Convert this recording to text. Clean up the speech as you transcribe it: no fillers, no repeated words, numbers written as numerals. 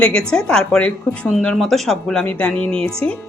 লেগেছে। তারপরে খুব সুন্দর মতো সবগুলো আমি বানিয়ে নিয়েছি।